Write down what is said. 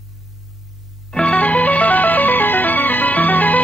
(no speech)